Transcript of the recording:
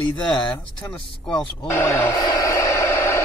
There. Let's turn the squelch all the way off.